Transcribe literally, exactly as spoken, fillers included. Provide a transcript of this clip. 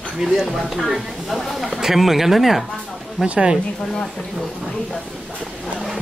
Million one two. เค็มเหมือนกันนะเนี่ย ไม่ใช่ นี่เขารอดสะดวกไหม